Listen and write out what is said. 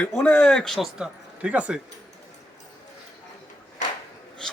অনেক সস্তা, ঠিক আছে।